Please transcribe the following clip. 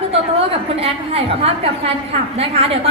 คุณโตโต้กับคุณแอคถ่ายภาพกับแฟนคลับนะคะ เดี๋ยวตอน